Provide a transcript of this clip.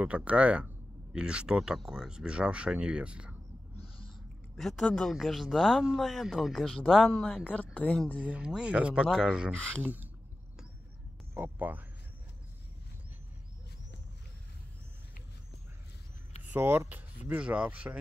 Кто такая или что такое сбежавшая невеста? Это долгожданная, долгожданная гортензия. Мы Сейчас ее покажем. Нашли. Опа. Сорт сбежавшая.